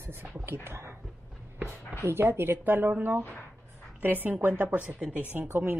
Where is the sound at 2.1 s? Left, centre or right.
Right.